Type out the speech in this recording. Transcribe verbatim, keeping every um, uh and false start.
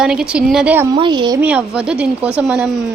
దానికి చిన్నదే అమ్మ, ఏమీ అవ్వదు, దీనికోసం మనం.